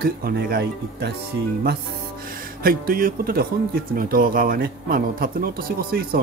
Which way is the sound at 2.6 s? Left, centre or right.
Right.